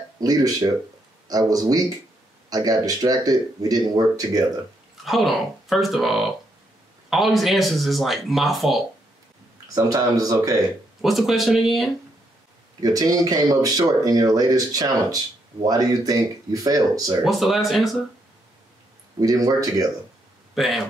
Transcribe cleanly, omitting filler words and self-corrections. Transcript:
Leadership. I was weak. I got distracted. We didn't work together. Hold on. First of all, all these answers is like my fault. Sometimes it's okay. What's the question again? Your team came up short in your latest challenge. Why do you think you failed, sir? What's the last answer? We didn't work together. Bam.